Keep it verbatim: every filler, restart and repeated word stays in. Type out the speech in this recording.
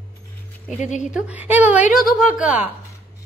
এটা দেখি তো। এ বাবা, এটাও তো ফাঁকা।